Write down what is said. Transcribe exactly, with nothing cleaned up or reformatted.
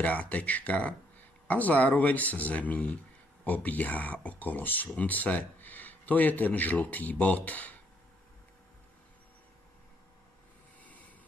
Tečka a zároveň se Zemí obíhá okolo Slunce. To je ten žlutý bod.